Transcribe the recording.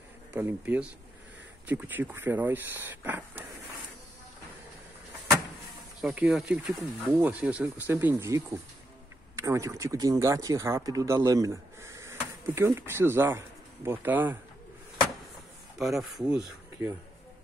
Para limpeza. Tico-tico feroz. Só que a tico-tico boa, assim, eu sempre indico, é uma tico-tico de engate rápido da lâmina. Porque onde precisar botar parafuso aqui, ó.